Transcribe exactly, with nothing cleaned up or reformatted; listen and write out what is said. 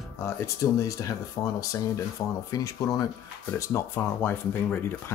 Uh, it still needs to have the final sand and final finish put on it, but it's not far away from being ready to paint.